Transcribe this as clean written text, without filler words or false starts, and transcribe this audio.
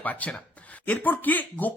পারছে না। এরপর কে?